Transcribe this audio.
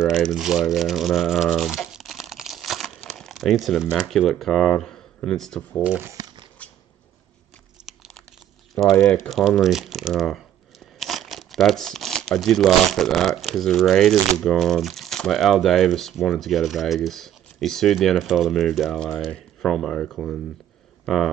Ravens logo on a, I think it's an immaculate card, and it's to 4. Oh yeah, Conley. Oh, I did laugh at that because the Raiders were gone. Like Al Davis wanted to go to Vegas. He sued the NFL to move to LA from Oakland.